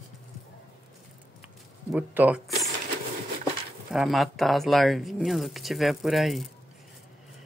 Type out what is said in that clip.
Butox. Para matar as larvinhas, o que tiver por aí.